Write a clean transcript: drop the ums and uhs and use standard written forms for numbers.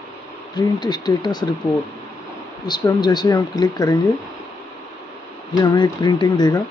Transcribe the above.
Print status report, इस पर हम जैसे हम क्लिक करेंगे ये हमें एक प्रिंटिंग देगा।